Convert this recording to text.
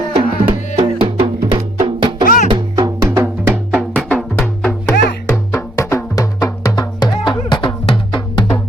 (no speech)